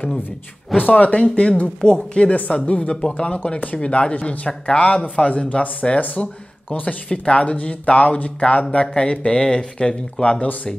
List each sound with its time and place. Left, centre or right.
0.8 s speech: left
1.8 s speech: centre
2.3 s speech: left
2.9 s speech: left
3.2 s speech: left
4.5 s speech: left